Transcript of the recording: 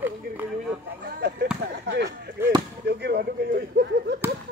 Yogir, waduh ke Yuyu.